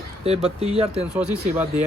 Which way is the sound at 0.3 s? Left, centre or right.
Centre.